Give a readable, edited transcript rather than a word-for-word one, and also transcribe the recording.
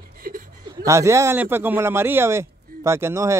Así háganle pues como la María, ve. Para que no se...